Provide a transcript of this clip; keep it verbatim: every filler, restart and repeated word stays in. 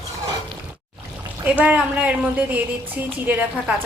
এবার আমরা এর মধ্যে দিয়ে দিচ্ছি চিড়ে রাখা কাঁচা।